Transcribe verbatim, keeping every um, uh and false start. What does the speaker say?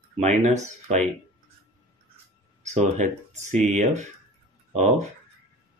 Minus five. So H C F of.